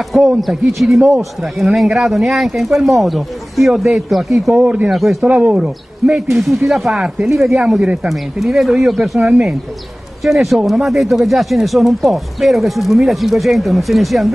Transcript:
Racconta, chi ci dimostra che non è in grado neanche in quel modo. Io ho detto a chi coordina questo lavoro: mettili tutti da parte, li vediamo direttamente, li vedo io personalmente. Ce ne sono, ma ha detto che già ce ne sono un po', spero che su 2500 non ce ne siano.